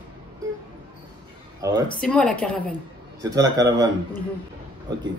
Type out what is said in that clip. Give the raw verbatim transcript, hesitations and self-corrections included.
Ah ouais? C'est moi la caravane. C'est toi la caravane? Mm-hmm. Ok.